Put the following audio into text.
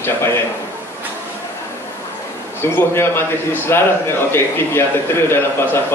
Pencapaian. Sungguhnya majlis ini selaras dengan objektif yang tertera dalam falsafah.